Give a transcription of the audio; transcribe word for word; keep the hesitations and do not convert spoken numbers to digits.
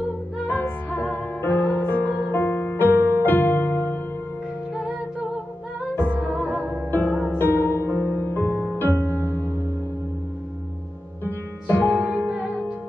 난 살아서, 그래도 난 살아서 집에.